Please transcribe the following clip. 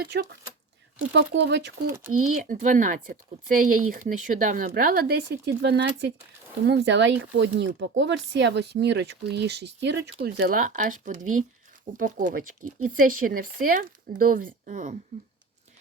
Упаковочку і 12-ку. Це я їх нещодавно брала, 10 і 12, тому взяла їх по одній упаковочці, а восьмірочку і шестірочку взяла аж по дві упаковочки. І це ще не все.